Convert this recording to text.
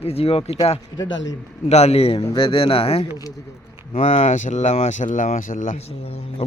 জিও কিতা? এটা ডালিম। ডালিম, বেদেনা, হ্যাঁ? মাশাআল্লাহ, মাশাআল্লাহ, মাশাআল্লাহ।